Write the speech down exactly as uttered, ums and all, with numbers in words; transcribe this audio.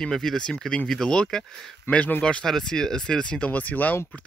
Uma vida assim um bocadinho vida louca, mas não gosto de estar a ser, a ser assim tão vacilão, portanto.